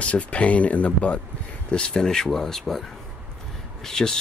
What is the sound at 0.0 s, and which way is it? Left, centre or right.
Speech, left.